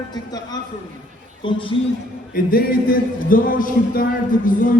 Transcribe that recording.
Tek të afërmit, komshinjtë e deri te çdo shqiptar të gëzojnë.